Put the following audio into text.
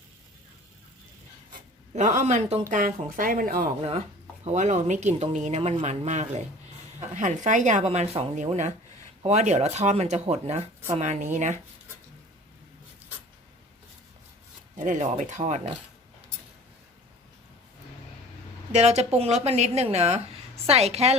แล้วเอามันตรงกลางของไส้มันออกเนาะ เพราะว่าเราไม่กินตรงนี้นะมันมันมากเลย หั่นไส้ยาวประมาณ2 นิ้วนะ เพราะว่าเดี๋ยวเราทอดมันจะหดนะ ประมาณนี้นะ แล้วเดี๋ยวเราเอาไปทอดนะ เดี๋ยวเราจะปรุงรสมันนิดหนึ่งนะ ใส่แค่